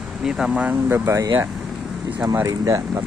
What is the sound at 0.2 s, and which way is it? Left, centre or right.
Speech, centre.